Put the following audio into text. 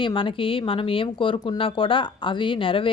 మనకి మనం ఏం కోరుకున్నా కూడా అవి.